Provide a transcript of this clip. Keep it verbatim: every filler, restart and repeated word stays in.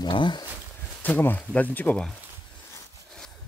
나? 잠깐만, 나 좀 찍어봐.